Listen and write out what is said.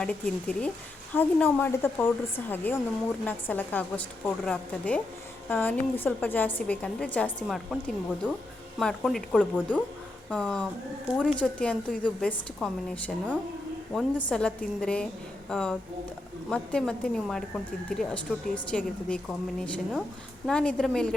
ತಿಂತೀರಿ. ಹಾಗೆ ನಾವು ಮಾಡಿದ ಪೌಡ್ರ್ ಸಹ ಹಾಗೆ ಒಂದು 3-4 ಸಲಕ್ಕಾಗುವಷ್ಟು ಪೌಡ್ರ್ ಆಗ್ತದೆ. ನಿಮಗೆ ಸ್ವಲ್ಪ ಜಾಸ್ತಿ ಬೇಕಂದರೆ ಜಾಸ್ತಿ ಮಾಡ್ಕೊಂಡು ತಿನ್ಬೋದು, ಮಾಡ್ಕೊಂಡು ಇಟ್ಕೊಳ್ಬೋದು. ಪೂರಿ ಜೊತೆ ಅಂತೂ ಇದು ಬೆಸ್ಟ್ ಕಾಂಬಿನೇಷನು. ಒಂದು ಸಲ ತಿಂದರೆ ಮತ್ತೆ ಮತ್ತೆ ನೀವು ಮಾಡ್ಕೊಂಡು ತಿಂತೀರಿ, ಅಷ್ಟು ಟೇಸ್ಟಿಯಾಗಿರ್ತದೆ ಈ ಕಾಂಬಿನೇಷನು. ನಾನು ಇದರ ಮೇಲ್ಗಡೆ.